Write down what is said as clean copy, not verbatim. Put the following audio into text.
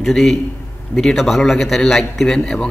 যদি ভিডিওটা ভালো লাগে তাহলে লাইক দিবেন এবং